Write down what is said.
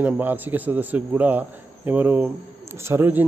వార్షిక సదస్సుకు కూడా ఎవరు? సరోజిని.